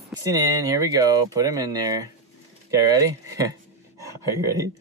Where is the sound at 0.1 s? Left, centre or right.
Centre.